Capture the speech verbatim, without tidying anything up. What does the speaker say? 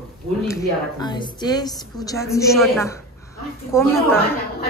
А здесь, получается, еще одна комната.